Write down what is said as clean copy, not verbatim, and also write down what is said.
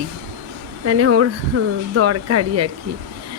মানে ওর দরকারই আর কি।